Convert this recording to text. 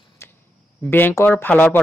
বেংকৰ ফালৰ পৰা।